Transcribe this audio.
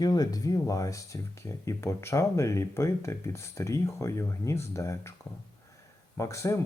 Дві ластівки і почали ліпити під стріхою гніздечко. Максим.